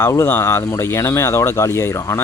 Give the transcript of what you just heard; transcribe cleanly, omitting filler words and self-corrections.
அவ்வளோதான், அதனோட இனமே அதோட காலியாயிரும். ஆனால்